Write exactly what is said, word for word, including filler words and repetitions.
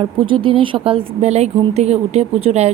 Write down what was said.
আর পুজোর দিনে সকালবেলায় ঘুম থেকে উঠে পুজোর আয়োজন।